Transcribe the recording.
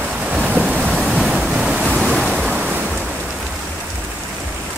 (no speech)